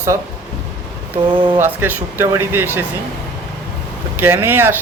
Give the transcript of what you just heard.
সব তো আজকে শুক্তাবাড়িতে এসেছি। তো কেন?